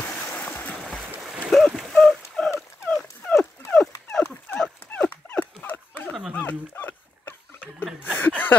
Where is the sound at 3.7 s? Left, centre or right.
Centre.